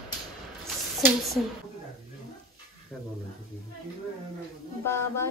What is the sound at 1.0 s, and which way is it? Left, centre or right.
Speech, centre.